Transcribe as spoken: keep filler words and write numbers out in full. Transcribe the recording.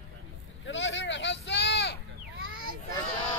Can I hear a huzzah? Huzzah!